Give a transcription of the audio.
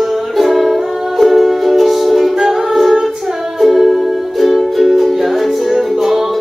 รักฉันรักเธอ อยากจะบอก